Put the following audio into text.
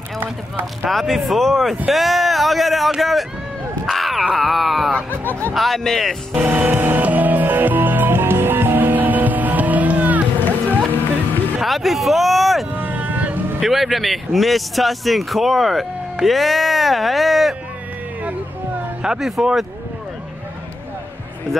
I want the ball. Happy 4th. Yeah, I'll get it, I'll grab it. Ah, I missed. Happy 4th. He waved at me. Miss Tustin Court. Yeah, hey. Happy 4th. Happy 4th. Is